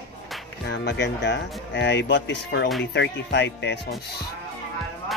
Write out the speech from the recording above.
Na maganda. I bought this for only 35 pesos.